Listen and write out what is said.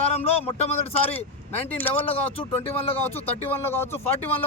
కాలంలో మొట్టమొదటిసారి 19 లెవెల్లో కావచ్చు, 21లో కావచ్చు, 31లో కావచ్చు, 41లో.